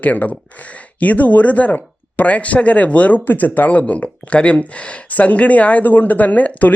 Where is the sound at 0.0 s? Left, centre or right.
Left.